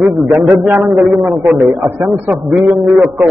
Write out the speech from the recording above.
మీకు గంధ జ్ఞానం కలిగిందనుకోండి, ఆ sense of being యొక్క